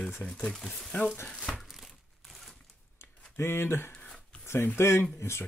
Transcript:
So I take this out. And same thing, instruction.